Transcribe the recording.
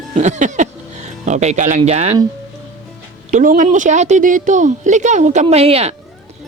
Okay ka lang dyan? Tulungan mo si ate dito. Halika, huwag kang mahiya.